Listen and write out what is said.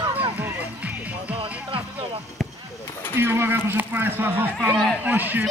I uwaga, proszę Państwa, zostało 8.